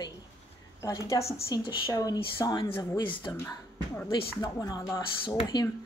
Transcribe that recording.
But he doesn't seem to show any signs of wisdom, or at least not when I last saw him.